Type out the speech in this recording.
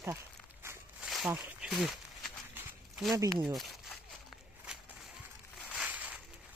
Var türü. Ama bilmiyorum.